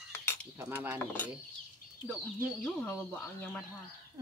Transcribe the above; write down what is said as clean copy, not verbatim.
มันเข้ามาบ้านนี่เด้ ดมหูอยู่ เฮาบ่เอาหยังมาทา